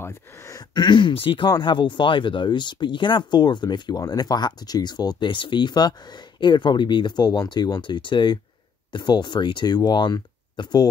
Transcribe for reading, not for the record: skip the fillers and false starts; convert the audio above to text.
So you can't have all five of those, but you can have four of them if you want. And if I had to choose for this FIFA, it would probably be the 4-1-2-1-2-2, the 4-3-2-1, the